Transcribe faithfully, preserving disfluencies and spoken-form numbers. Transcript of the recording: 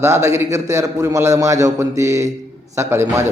दादागिरी करते यार पुरी मला माझ्यावर, पण ते सकाळी माझ्या.